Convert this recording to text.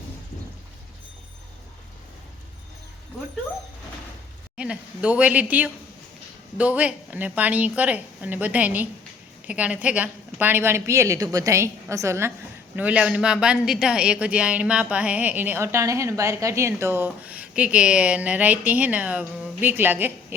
ગોટુ હે ને દોવે લીધી, દોવે અને પાણી કરે અને બધાયની ઠેકાણે થેગા પાણી બાણી પીએ લીધું બધાય અસલના. ને ઓલાની માં બાંધી દીધા. એક હજી આ એની મા પાસે હે, એને અટાણે હે ને બહાર કાઢીએ ને તો કે ને રાઈતી હે ને બીક લાગે.